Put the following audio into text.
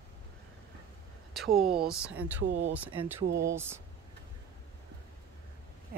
Tools and tools and tools.